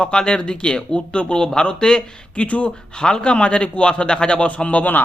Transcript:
সকালের দিকে উত্তর পূর্ব ভারতে কিছু হালকা মাঝারি কুয়াশা দেখা যাওয়ার সম্ভাবনা।